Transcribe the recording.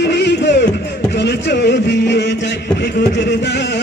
গো, চলে চলিয়ে যায় এ গোজের।